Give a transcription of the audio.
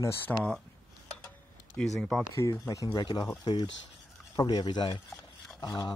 Going to start using a barbecue, making regular hot food, probably every day.